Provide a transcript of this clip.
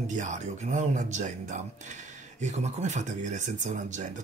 Diario, che non hanno un'agenda. Io dico, ma come fate a vivere senza un'agenda?